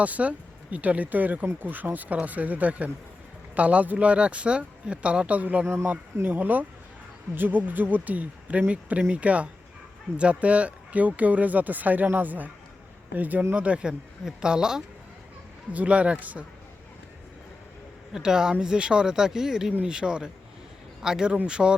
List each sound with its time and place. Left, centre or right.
0.0 s speech: right
15.7 s speech: right
18.1 s speech: centre